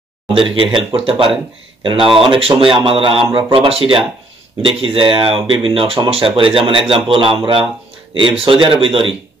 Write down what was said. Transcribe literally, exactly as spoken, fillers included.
আমাদেরকে হেল্প করতে পারেন। কেননা অনেক সময় আমরা আমরা প্রবাসীরা দেখি যে বিভিন্ন সমস্যায় পড়ে। যেমন এক্সাম্পল আমরা এই সৌদি আরবে ধরি।